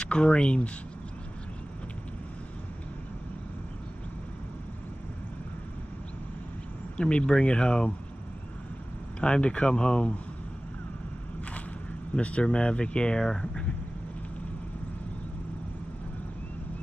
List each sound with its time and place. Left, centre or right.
0.0 s speech: left
7.0 s speech: left
9.2 s speech: left
12.2 s speech: left; by 13.5 s centre